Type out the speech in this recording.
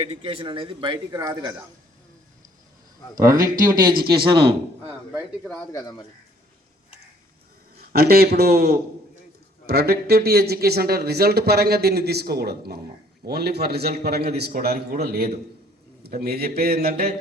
Education అనేది బయటికి రాదు కదా. ప్రొడక్టివిటీ ఎడ్యుకేషన్ బయటికి రాదు కదా మరి. అంటే ఇప్పుడు ప్రొడక్టివిటీ ఎడ్యుకేషన్ అంటే రిజల్ట్ పరంగా దీన్ని తీసుకోకూడదు మనం. Only for result పరంగా తీసుకోవడానికి కూడా లేదు. అంటే మీరు చెప్పేది ఏంటంటే.